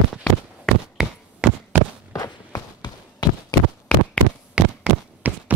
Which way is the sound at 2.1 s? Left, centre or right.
Left.